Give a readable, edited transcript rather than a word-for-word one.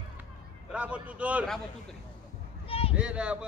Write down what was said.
Bravo, Tudor! Bravo, Tudor! Bine, bă!